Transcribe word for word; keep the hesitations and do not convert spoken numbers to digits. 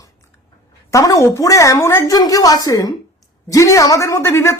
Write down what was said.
তার মানে ওপরে এমন একজন কেউ আছেন যিনি আমাদের মধ্যে বিভেদ।